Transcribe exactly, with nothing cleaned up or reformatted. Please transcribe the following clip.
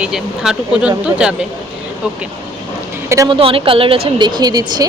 এই যে হাঁটু পর্যন্ত যাবে। ওকে, এটার মধ্যে অনেক কালার আছে, আমি দেখিয়ে দিচ্ছি।